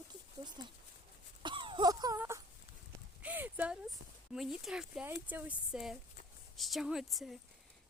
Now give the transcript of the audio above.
Тут просто зараз мені трапляється ось це. Що це?